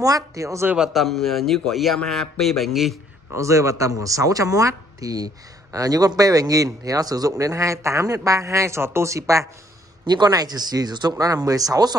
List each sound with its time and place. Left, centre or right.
0.0 s speech: right
0.7 s a man's voice: centre
3.3 s speech: right
10.0 s speech: right